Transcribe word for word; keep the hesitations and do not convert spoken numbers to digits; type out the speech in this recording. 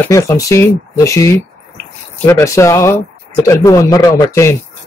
ثلاثمية وخمسين لشي ربع ساعة، بتقلبوهم مرة أو مرتين.